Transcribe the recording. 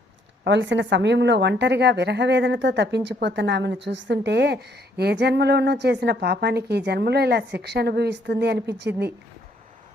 అవలసిన సమయంలో ఒంటరిగా విరహవేదనతో తప్పించిపోతున్న ఆమెను చూస్తుంటే ఏ జన్మలోనో చేసిన పాపానికి ఈ జన్మలో ఇలా శిక్ష అనుభవిస్తుంది అనిపించింది.